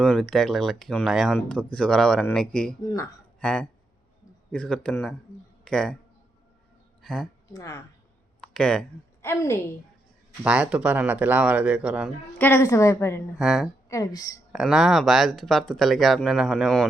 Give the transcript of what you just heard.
রুমের ভিতরে একলা একলা কেউ নাই, এখন তো কিছু করা পারেন নাকি? না। হ্যাঁ, কিছু করতেন না? কে? হ্যাঁ? না। কে? এমনি। ভাইয়া তো পারে না, তাহলে আমার দিয়ে করান। কেডা গেছে ভাই পারে না? হ্যাঁ। কেডা গেছে? না, ভাইয়া যদি পারতো তাহলে কি আপনি না হনে।